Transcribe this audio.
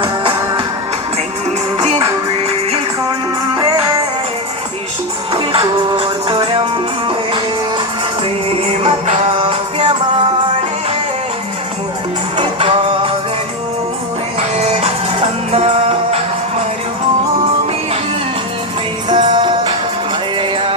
നെഞ്ചിനുള്ളിൽ കൊണ്ട് ഇഷ്കിൽ കോർത്തൊരമ്പ് പ്രേമകാവ്യമാണേ മുത്ത് ത്വാഹനൂറേ. അന്നാ മരുഭൂമിയിൽ പെയ്ത മഴയാ.